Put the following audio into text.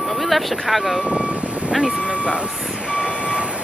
When we left Chicago, I need some lip gloss.